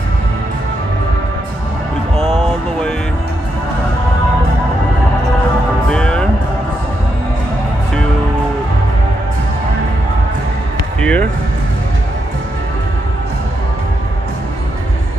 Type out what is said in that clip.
Is all the way there to here.